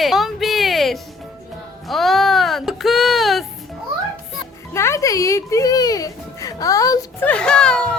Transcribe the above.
11, 10, 9. Nerede? 7, 6.